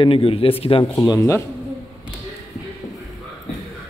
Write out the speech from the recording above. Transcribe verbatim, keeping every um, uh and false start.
Görüyoruz. Eskiden kullanılan.